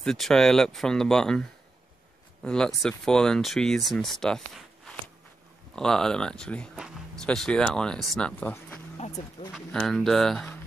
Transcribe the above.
The trail up from the bottom. There's lots of fallen trees and stuff. A lot of them actually. Especially that one, it snapped off. And